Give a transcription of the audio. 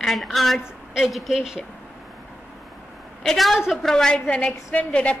and arts education. It also provides an extended